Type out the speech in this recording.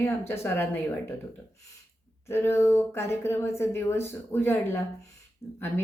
आमच्या सरांनाही वाटत होतं. तर कार्यक्रमाचा दिवस उजाडला. आम्ही.